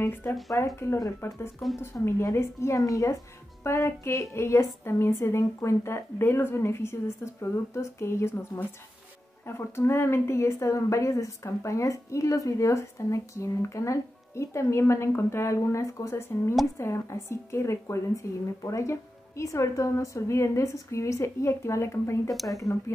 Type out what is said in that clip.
Extra para que lo repartas con tus familiares y amigas para que ellas también se den cuenta de los beneficios de estos productos que ellos nos muestran. Afortunadamente ya he estado en varias de sus campañas y los videos están aquí en el canal. Y también van a encontrar algunas cosas en mi Instagram, así que recuerden seguirme por allá. Y sobre todo no se olviden de suscribirse y activar la campanita para que no pierdan.